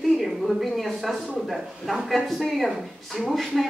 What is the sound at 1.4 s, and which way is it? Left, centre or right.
A woman's voice, centre.